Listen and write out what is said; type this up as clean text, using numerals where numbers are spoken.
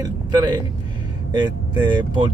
El 3, por